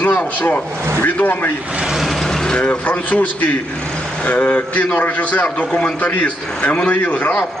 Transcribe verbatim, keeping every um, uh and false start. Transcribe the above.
Знав, що відомий е, французький е, кінорежисер-документаліст Еммануїл Граф.